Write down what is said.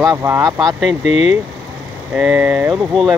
Lavar, para atender. Eu não vou levar.